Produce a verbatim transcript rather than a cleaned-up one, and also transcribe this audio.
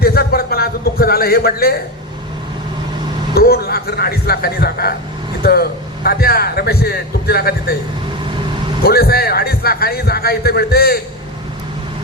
त्याच्यात परत मला अजून दुःख झालं. हे म्हटले दोन लाख आणि अडीच लाखांनी जागा इथं. तात्या रमेश शेठ, तुमची जागा तिथे. कोले साहेब, अडीच लाखांनी जागा इथे मिळते.